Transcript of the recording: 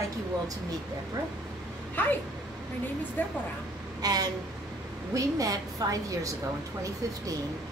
Like you all to meet Deborah. Hi, my name is Deborah. And we met 5 years ago in 2015.